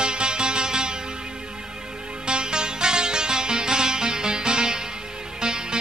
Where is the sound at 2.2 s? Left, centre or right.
Right.